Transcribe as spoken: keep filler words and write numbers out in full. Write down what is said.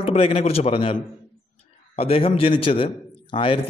ബ്രേക്കിനെ കുറിച്ച് പറഞ്ഞാൽ അദ്ദേഹം ജനിച്ചത് ആയിരത്തി.